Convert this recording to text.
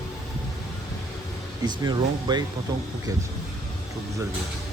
İsmi Wrong Bay Patong Phuket. Çok güzel bir yer.